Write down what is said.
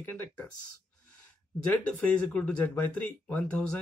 Conductors. Z phase equal to Z by 3, 1000.